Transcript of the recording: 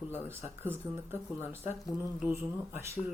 Kullanırsak, kızgınlıkta kullanırsak bunun dozunu aşırı.